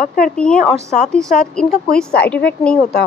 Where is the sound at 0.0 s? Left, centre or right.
Left.